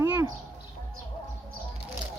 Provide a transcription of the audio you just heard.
Nha.